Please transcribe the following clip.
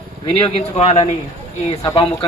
వినియోగించుకోవాలని ఈ సభాముఖం.